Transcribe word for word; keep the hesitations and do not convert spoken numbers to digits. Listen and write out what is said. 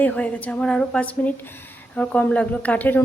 হয়ে গেছে। আমার আরও পাঁচ মিনিট আর কম লাগলো। কাঠের।